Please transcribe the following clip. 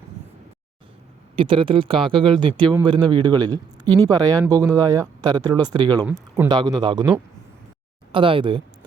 ഇത്തരത്തിൽ കാക്കകൾ നിത്യവും വരുന്ന വീടുകളിൽ ഇനി പറയാൻ പോകുന്നതായ തരത്തിലുള്ള സ്ത്രീകളും ഉണ്ടാകുന്നതാകുന്നു. അതായത്,